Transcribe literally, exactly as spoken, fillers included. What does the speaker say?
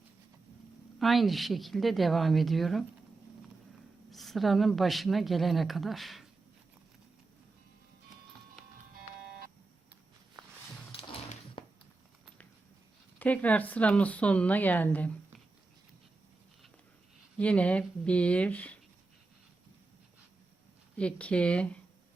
Aynı şekilde devam ediyorum. Sıranın başına gelene kadar. Tekrar sıramın sonuna geldim. Yine bir, iki,